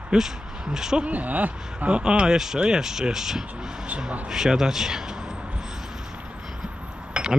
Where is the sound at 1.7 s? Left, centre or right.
Right.